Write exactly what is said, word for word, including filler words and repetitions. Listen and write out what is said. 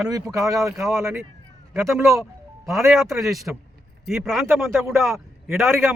కనువిప్పు కాగా కావాలని గతంలో పాదయాత్ర చేసినాం. ఈ ప్రాంతం అంతా కూడా ఎడారిగా.